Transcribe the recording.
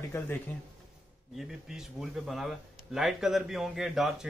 Article देखें, ये भी पीच वूल पे बना हुआ है, लाइट कलर भी होंगे, डार्क।